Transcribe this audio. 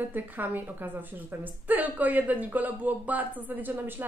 Niestety kamień okazał się, że tam jest tylko jeden. Nikola była bardzo zawiedziona, myślała,